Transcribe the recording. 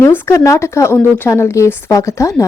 News Karnataka ಒಂದು ಚಾನೆಲ್ಗೆ ಸ್ವಾಗತ.